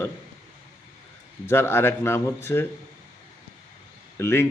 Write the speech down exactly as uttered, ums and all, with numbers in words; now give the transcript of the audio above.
যার আর এক নাম হচ্ছে লিঙ্ক।